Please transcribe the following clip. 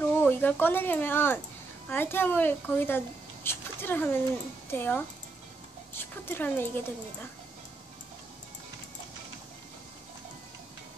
이걸 꺼내려면 아이템을 거기다 shift를 하면 돼요. shift를 하면 이게 됩니다.